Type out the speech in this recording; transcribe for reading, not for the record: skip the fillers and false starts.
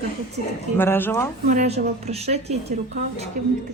Ці такі Мережева? Мережево прошиті, ті рукавчики в них.